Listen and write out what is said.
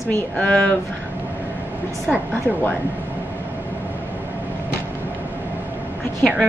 Me of, what is that other one? I can't remember.